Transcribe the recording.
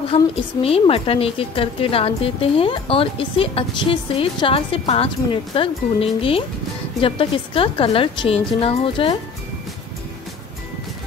हम इसमें मटन एक एक करके डाल देते हैं और इसे अच्छे से 4 से 5 मिनट तक भूनेंगे, जब तक इसका कलर चेंज ना हो जाए।